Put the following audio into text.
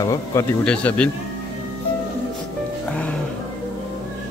अब कति उठेछ बिल?